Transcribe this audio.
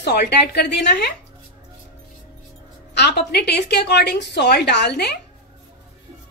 Salt add कर देना है। आप अपने टेस्ट के अकॉर्डिंग सॉल्ट डाल दें।